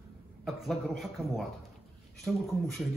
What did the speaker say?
أطلق روحك كمواطن. شنو نقول لكم مشاهدي؟